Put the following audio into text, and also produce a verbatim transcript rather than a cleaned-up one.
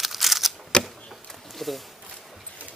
Betul.